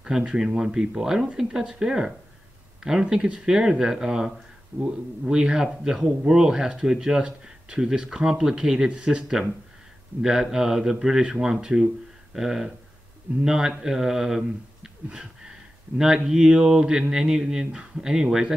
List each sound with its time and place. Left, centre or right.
0.0 s speech: centre
4.7 s speech: right
5.3 s speech: centre